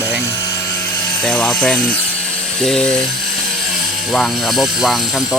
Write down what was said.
แบง แต่ว่าแฟน เจ วางระบบวางขั้นตอน